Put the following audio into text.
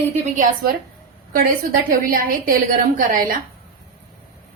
इथे मी गॅसवर कढई सुद्धा ठेवलेली आहे तेल गरम करायला.